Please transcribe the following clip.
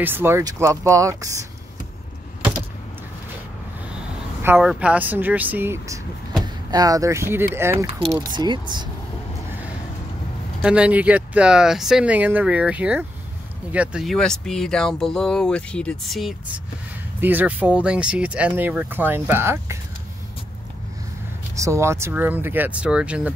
Nice large glove box. Power passenger seat. They're heated and cooled seats. And then you get the same thing in the rear here. You get the USB down below with heated seats. These are folding seats and they recline back. So lots of room to get storage in the